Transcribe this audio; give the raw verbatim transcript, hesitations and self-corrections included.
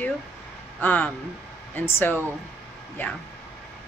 Um, and so, yeah.